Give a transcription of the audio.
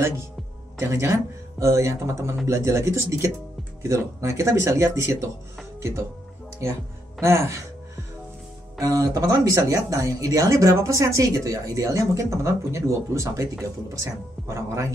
Lagi. Jangan-jangan yang teman-teman belanja lagi itu sedikit gitu loh. Nah, kita bisa lihat di situ gitu ya. Nah, teman-teman bisa lihat, nah yang idealnya berapa persen sih gitu ya. Idealnya mungkin teman-teman punya 20 sampai 30% orang-orang.